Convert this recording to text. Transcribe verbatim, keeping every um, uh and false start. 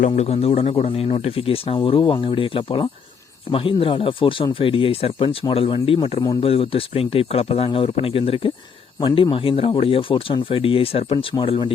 உங்களுக்கு வந்து உடனுக்குடனே நோட்டிஃபிகேஷனாக வரும். வாங்க, வீடியோக்குள்ள போகலாம். மஹிந்திராவில் four seven five D I Sarpanch model வண்டி மற்றும் ஒன்பது கொத்து ஸ்ப்ரிங் டைப் கலப்பை தாங்க விற்பனைக்கு வந்திருக்கு. வண்டி மஹிந்திராவுடைய four seven five D I Sarpanch model வண்டி.